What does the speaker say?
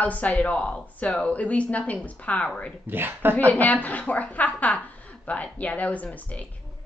Site at all. So at least nothing was powered. Yeah. Because we didn't have power. But yeah, that was a mistake.